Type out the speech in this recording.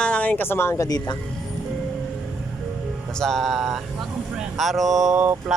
Yung kasamaan ko dito. Nasa Bagong friend. Aro Plus.